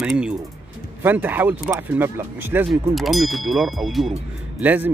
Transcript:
يورو. فانت حاول تضاعف المبلغ، مش لازم يكون بعملة الدولار أو يورو، لازم.